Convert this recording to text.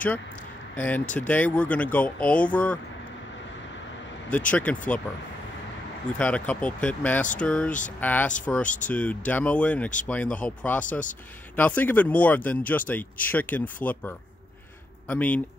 And today we're going to go over the chicken flipper. We've had a couple pit masters ask for us to demo it and explain the whole process. Now think of it more than just a chicken flipper. I mean,